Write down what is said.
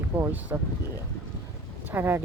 있었기에 차라리.